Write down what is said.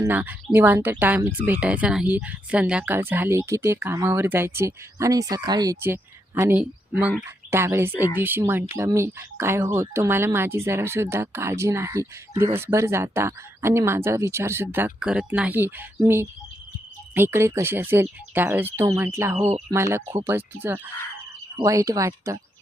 निवांत टाईमच भेटायचा नाही. संध्याकाळ झाली की ते कामावर जायचे आणि सकाळी यायचे. आणि मग त्यावेळेस एक दिवशी म्हटलं मी, काय हो, तुम्हाला माझी जरासुद्धा काळजी नाही, दिवसभर जाता आणि माझा विचारसुद्धा करत नाही, मी इकडे कशी असेल? त्यावेळेस तो म्हटला, हो, मला खूपच तुझं वाईट वाटतं.